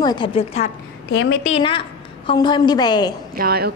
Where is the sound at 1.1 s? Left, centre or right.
Left.